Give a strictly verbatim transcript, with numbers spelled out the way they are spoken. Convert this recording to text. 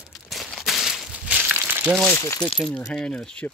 Generally, if it fits in your hand and it's chipped